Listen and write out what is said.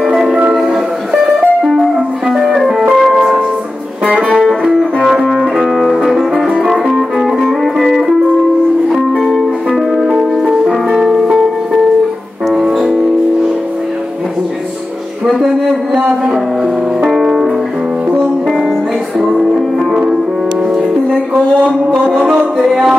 Que tenés labia, contame una historia, que te le conto no te.